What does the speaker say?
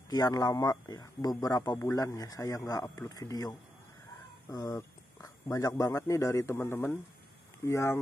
Sekian lama ya, beberapa bulan ya saya nggak upload video. Banyak banget nih dari teman-teman yang